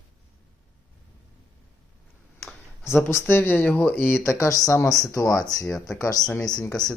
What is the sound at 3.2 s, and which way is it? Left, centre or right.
Speech, left.